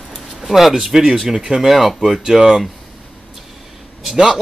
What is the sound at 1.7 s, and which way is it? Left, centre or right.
Speech, centre.